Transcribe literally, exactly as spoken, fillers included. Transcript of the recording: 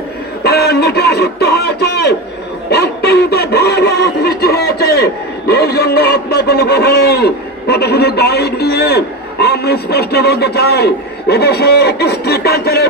তারা নেশা আসক্ত হয়েছে, অত্যন্ত ভয়াবহ সৃষ্টি হয়েছে। এই জন্য আপনার কোনো কথা নেই, কথা শুধু গাইড নিয়ে আমি স্পষ্ট বলতে চাই, এদেশের কৃষ্টি কালচারের।